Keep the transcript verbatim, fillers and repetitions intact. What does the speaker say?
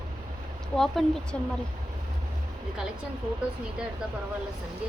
Open picture மாதிரி. இது collection photos நீட்டாக எடுத்தால் பரவாயில்ல சந்தியா.